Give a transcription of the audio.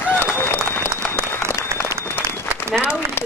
Now is